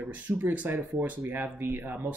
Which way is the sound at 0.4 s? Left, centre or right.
Right.